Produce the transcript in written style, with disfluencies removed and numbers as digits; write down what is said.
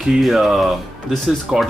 कि this is cotton.